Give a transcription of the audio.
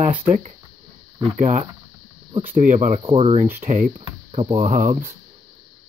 Plastic. We've got, looks to be about a 1/4 inch tape, a couple of hubs.